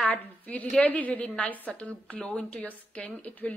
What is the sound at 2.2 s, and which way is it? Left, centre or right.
Speech, centre.